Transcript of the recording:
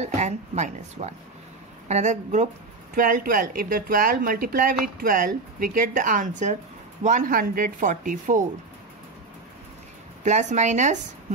And minus 1. Another group 12 12. If the 12 multiply with 12, we get the answer 144. Plus minus.